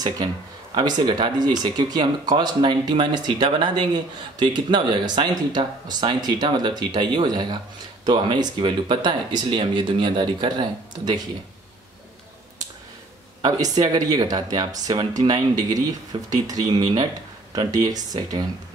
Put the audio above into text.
Second. अब इसे घटा दीजिए इसे, क्योंकि हम cos 90 minus theta बना देंगे तो ये कितना हो जाएगा साइन थीटा, और साइन थीटा मतलब थीटा ये हो जाएगा। तो हमें इसकी वैल्यू पता है, इसलिए हम ये दुनियादारी कर रहे हैं। तो देखिए अब इससे अगर ये घटाते हैं आप 79 degree 53 minute 21 second.